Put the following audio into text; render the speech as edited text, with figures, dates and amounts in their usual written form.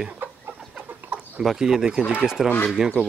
बाकी ये देखें जी किस तरह मुर्गियों को।